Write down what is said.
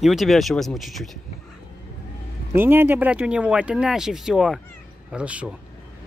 И у тебя еще возьму чуть-чуть. Не надо брать у него, это наше все. Хорошо.